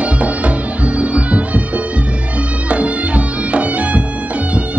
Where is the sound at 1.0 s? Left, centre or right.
Right.